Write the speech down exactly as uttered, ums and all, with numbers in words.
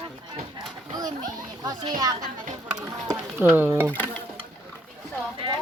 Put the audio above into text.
คืนนี้เขาเสียกันนะที่บริโนอน เออ